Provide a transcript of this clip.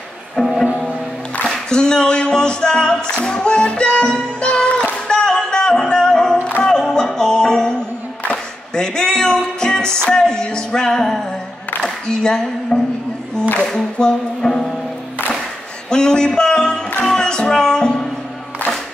'Cause no, we won't stop till we're done. No, no, no, no. Oh, oh, oh. Baby, you can say it's right. Yeah. Ooh, ooh, ooh. When we both know it's wrong.